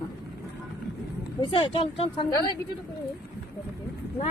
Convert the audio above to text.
হইছে, চল চল। দাদা, ভিডিওটা করে। না।